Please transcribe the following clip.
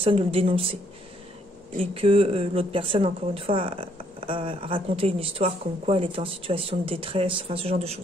De le dénoncer. Et que l'autre personne, encore une fois, a raconté une histoire comme quoi elle était en situation de détresse, enfin ce genre de choses.